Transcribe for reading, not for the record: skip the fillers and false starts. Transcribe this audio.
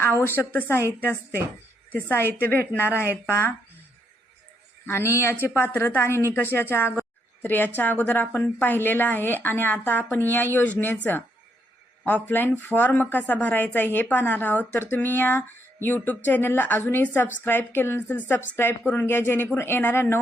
आवश्यक साहित्य असते ते साहित्य भेटणार आहेत पहा. आणि याची पात्रता आणि निकष याच्या अगोदर आपण पाहिलेलं आहे आणि आता आपण या योजनेचं ऑफलाईन फॉर्म कसा भरायचा हे पाहणार आहोत. तर तुम्ही या यूट्यूब चॅनलला अजूनही सबस्क्राईब केलं नसेल, सबस्क्राईब करून घ्या, जेणेकरून येणाऱ्या 9